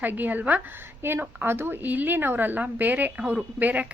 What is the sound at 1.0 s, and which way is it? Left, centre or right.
A woman's voice, right.